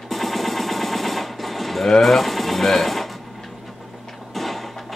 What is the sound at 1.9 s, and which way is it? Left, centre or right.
Sewing machine, centre.